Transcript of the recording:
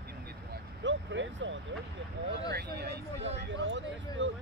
You don't get to watch it. No, Crave's on there. You get all Right, yeah, you said You get all the HBO.